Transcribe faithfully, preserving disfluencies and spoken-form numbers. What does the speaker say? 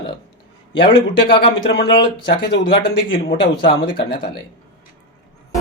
यावेळी गुट्टे काका मित्रमंडळ शाखेचं उद्घाटन देखील मोठ्या उत्साहामध्ये करण्यात आलंय.